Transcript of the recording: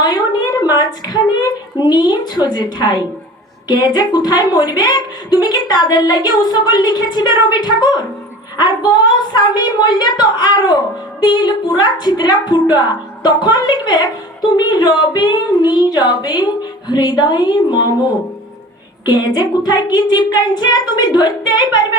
নয়নের মাঝখানে নিয়েছো যে ঠাই। কে যে কোথায় মরবে, তুমি কি তাদের লাগে ও সকল লিখেছিলে রবি ঠাকুর? আর বউ স্বামী মরলে তো আরো দিল পুরা ছিতরা ফুটা, তখন লিখবে তুমি রবে নীরবে হৃদয়ে মম। কে যে কোথায় কি চিপকাইছে তুমি ধরতেই পারবে।